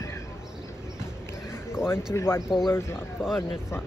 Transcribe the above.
Going through bipolar is not fun. It's not.